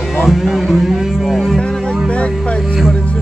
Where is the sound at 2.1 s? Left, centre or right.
Left.